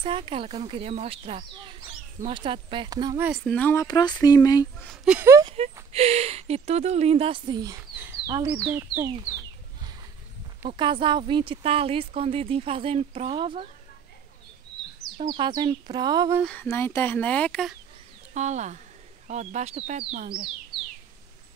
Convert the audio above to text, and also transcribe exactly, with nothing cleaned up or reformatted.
Essa é aquela que eu não queria mostrar. Mostrar de perto não, mas não aproximem. E tudo lindo assim. Ali dentro tem. O casal vinte tá ali escondidinho fazendo prova. Estão fazendo prova na internet. Olha lá. Ó, debaixo do pé de manga.